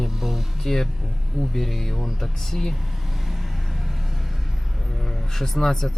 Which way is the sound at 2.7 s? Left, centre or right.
Centre.